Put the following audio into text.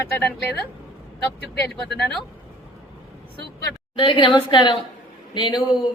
మాట్లాడడానికి లేదు, కప్ చుప్గా వెళ్ళిపోతున్నాను. సూపర్. అందరికీ నమస్కారం. నేను